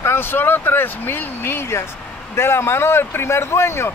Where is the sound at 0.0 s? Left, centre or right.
Left.